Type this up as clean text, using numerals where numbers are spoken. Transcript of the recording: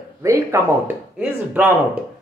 will come out, is drawn out.